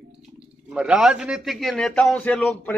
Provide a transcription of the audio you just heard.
राजनीतिक नेताओं से लोग।